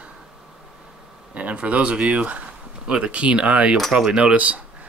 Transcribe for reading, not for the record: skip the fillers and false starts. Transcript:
And for those of you with a keen eye, you'll probably notice